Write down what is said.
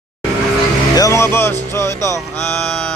Yo mga boss, so ito,